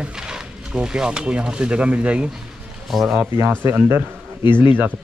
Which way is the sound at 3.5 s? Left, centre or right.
Right.